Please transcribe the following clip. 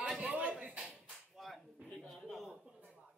1, 2.